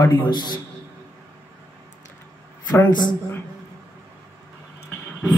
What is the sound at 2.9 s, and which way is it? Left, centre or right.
Speech, left.